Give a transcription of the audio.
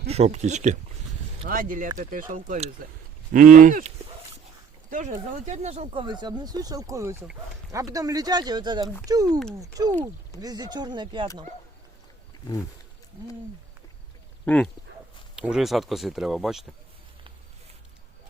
Що, птички? Гадили от этой шелковицы. Тоже залетят на шелковицу, обнесут шелковицу, а потом летят и вот это чу, чу, везде черное пятна. Уже і сад косити треба, бачите?